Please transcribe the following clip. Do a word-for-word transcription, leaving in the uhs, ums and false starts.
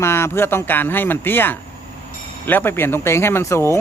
มาเพื่อต้องการให้มันเตี้ย แล้วไปเปลี่ยนตรงเตงให้มันสูง